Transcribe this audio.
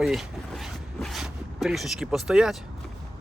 Трішечки постоять.